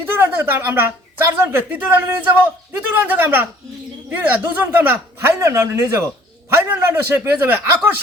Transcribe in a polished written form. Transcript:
তৃতীয় রাউন্ড থেকে আমরা চারজনকে তৃতীয় রাউন্ডে নিয়ে যাবো। তৃতীয় রাউন্ড থেকে আমরা দুজনকে আমরা ফাইনাল রাউন্ডে নিয়ে যাবো। ফাইনাল রাউন্ডে সে পেয়ে যাবে আকর্ষণ।